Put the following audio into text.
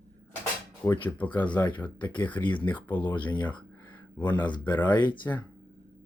Хочу показати, от таких різних положеннях вона збирається.